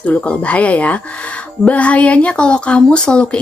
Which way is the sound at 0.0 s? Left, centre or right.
Left.